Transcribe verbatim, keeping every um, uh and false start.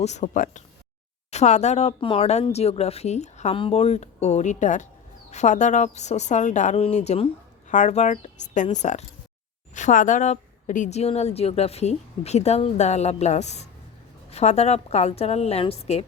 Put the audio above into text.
Hopper. Father of modern geography Humboldt O Ritter. Father of social Darwinism Herbert Spencer. Father of regional geography Vidal de la Blache. Father of cultural landscape.